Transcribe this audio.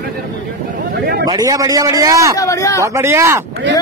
बढ़िया बढ़िया बढ़िया, बहुत बढ़िया।